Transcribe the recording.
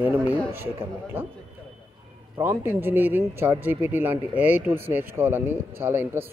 నేను మీ Shekhar Metla. Prompt engineering, ChatGPT లాంటి AI tools నేర్చుకోవాలని చాలా ఇంట్రెస్ట్.